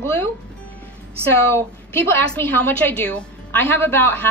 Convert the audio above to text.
Glue. So people ask me how much I do. I have about half